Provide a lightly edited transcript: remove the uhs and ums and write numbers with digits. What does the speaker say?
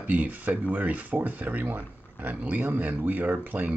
Happy February 4th, everyone. I'm Liam, and we are playing